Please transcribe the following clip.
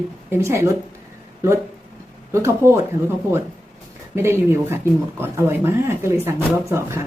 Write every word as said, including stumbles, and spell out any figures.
เอ้ยไม่ใช่รส รส รสข้าวโพดค่ะรสข้าวโพด ไม่ได้รีวิวค่ะ กินหมดก่อนอร่อยมากก็เลยสั่งมารอบสองค่ะ